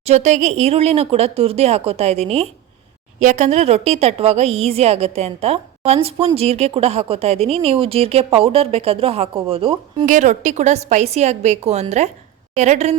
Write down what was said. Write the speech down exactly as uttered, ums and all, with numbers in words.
ಜೊತೆಗೆ ಈರುಳ್ಳಿನ ಕೂಡ ತುರ್ದಿ ಹಾಕೋತಾ ಇದ್ದೀನಿ, ಯಾಕಂದರೆ ರೊಟ್ಟಿ ತಟ್ಟುವಾಗ ಈಸಿ ಆಗುತ್ತೆ ಅಂತ. ಒಂದು ಸ್ಪೂನ್ ಜೀರಿಗೆ ಕೂಡ ಹಾಕೋತಾ ಇದ್ದೀನಿ. ನೀವು ಜೀರಿಗೆ ಪೌಡರ್ ಬೇಕಾದರೂ ಹಾಕೋಬೋದು. ನಿಮಗೆ ರೊಟ್ಟಿ ಕೂಡ ಸ್ಪೈಸಿ ಆಗಬೇಕು ಅಂದರೆ ಎರಡರಿಂದ.